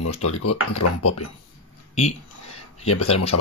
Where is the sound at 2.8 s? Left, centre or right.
Left.